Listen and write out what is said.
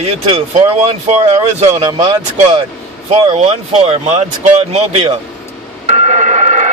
You too. 414 Arizona, Mod Squad. 414 Mod Squad Mobile.